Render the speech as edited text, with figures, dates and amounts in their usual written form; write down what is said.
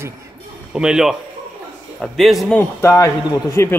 Ou melhor, a desmontagem do motor. Deixa eu ir pelo